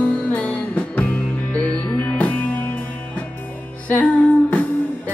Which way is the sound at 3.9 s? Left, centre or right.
Centre.